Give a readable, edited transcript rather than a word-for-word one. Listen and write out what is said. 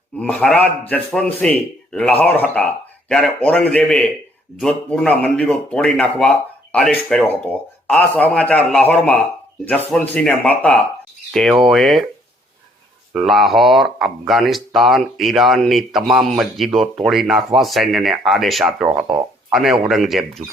મહારાજ જસવંતસિંહ લાહોર હતા ત્યારે ઔરંગઝેબે જોધપુરના મંદિરો તોડી નાખવા આદેશ કર્યો હતો. આ સમાચાર લાહોરમાં જસવંતસિંહને મળતા તેઓએ લાહોર, અફઘાનિસ્તાન, ઈરાનની તમામ મસ્જિદો તોડી નાખવા સૈન્યને આદેશ આપ્યો હતો અને ઔરંગઝેબ.